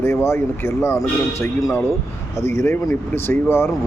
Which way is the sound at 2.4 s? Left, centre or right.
Left.